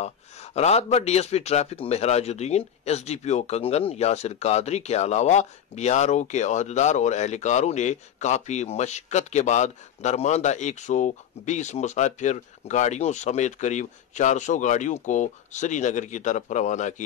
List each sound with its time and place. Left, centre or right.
0.6 s a man's voice: left